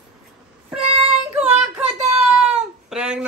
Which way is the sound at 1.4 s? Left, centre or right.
Right.